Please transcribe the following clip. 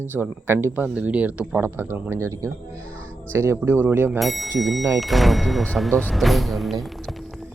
So கண்டிப்பாக அந்த video எடுத்து போட பார்க்குறேன் முடிஞ்ச வரைக்கும். சரி, எப்படியும் ஒரு வழியாக மேட்ச்சு வின் ஆகிட்டோம் அப்படின்னு ஒரு சந்தோஷத்தில் வந்தேன்.